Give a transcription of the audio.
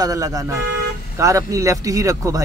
ज़्यादा लगाना है। कार अपनी लेफ्ट ही रखो भाई।